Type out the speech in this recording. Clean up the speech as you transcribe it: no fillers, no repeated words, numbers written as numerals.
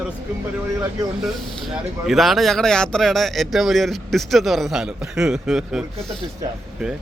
റിസ്ക്കും പരിപാടികളൊക്കെ ഉണ്ട്. എന്നാലും ഇതാണ് ഞങ്ങളുടെ യാത്രയുടെ ഏറ്റവും വലിയൊരു ട്വിസ്റ്റ് എന്ന് പറയുന്ന സാധനം. ഒടുക്കത്തെ ട്വിസ്റ്റാണ്.